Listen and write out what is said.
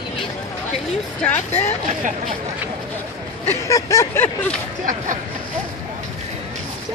Can you stop that? Stop.